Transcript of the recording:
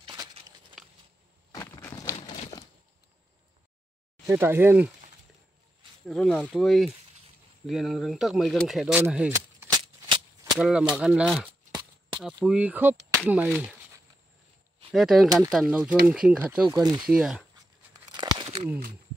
Hetah hian Ronald tuai lian ang reng tak mai kan kheh dawn a hei kal lamah kan la a pui khawp mai hetah hian kan tan loh chuan khing khat chauh kan insi a.